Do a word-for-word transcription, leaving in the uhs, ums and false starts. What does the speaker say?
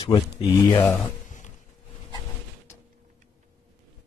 With the uh,